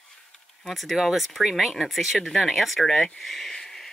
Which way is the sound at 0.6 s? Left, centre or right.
Centre.